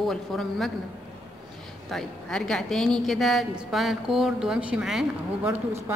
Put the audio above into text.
ال foramen magnum. طيب هرجع تاني كده لل spinal cord وامشي معاه اهو برضو.